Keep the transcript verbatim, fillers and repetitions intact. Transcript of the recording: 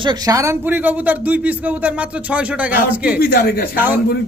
দর্শক, সাহারানপুরি কবুতর দুই পিস কবুতর মাত্র ছয়শো টাকা আজকে। টুপিদার এটা, সাহারানপুরি।